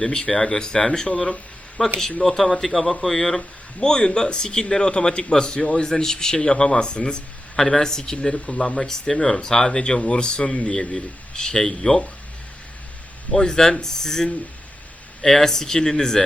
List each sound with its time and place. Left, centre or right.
0.0 s a man's voice: centre
2.2 s a man's voice: centre
3.8 s a man's voice: centre
13.3 s speech: centre